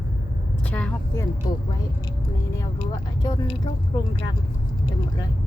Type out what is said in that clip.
ชาฮกเกี้ยนปลูกไว้ในแนวรั้วจนรกรุงรังไปหมดเลย